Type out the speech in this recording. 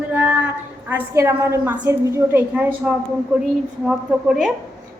আজকের আমার মাছের ভিডিওটা এখানে সমাপ্ত করে।